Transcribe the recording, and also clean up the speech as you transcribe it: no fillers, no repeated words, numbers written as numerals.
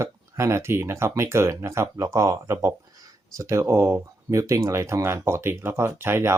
สัก 5 นาทีนะครับ ไม่เกินนะครับ แล้วก็ระบบ stereo muting อะไรทำงานปกติ แล้วก็ใช้ยาว